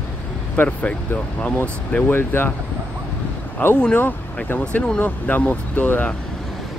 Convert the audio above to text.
Perfecto, vamos de vuelta a 1, ahí estamos en 1, damos toda